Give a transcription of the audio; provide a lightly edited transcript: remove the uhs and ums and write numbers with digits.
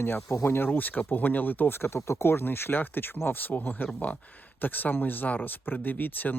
Погоня руська, погоня литовська, тобто кожний шляхтич мав свого герба. Так само і зараз придивіться.